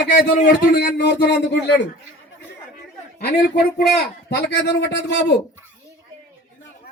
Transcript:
తలకాయతో కొడుతుండు కానీ నోరుతో అందుకుంటలేడు. అనిల్ కొడుకు కూడా తలకాయతో కొట్టదు బాబు.